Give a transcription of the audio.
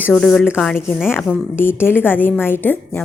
എപ്പിസോഡുകളിൽ കാണിക്കുന്നത്. അപ്പം ഡീറ്റെയിൽ കഥയുമായിട്ട് ഞാൻ